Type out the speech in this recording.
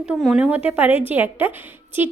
মনে হতে পারে যে একটা।